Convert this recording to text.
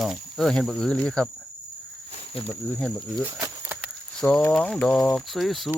เออเห็ดบักอืออีหลีครับ เห็ดบักอือเห็ดบักอือ สองดอกส